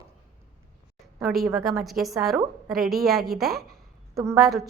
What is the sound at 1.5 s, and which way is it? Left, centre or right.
A woman's voice, centre.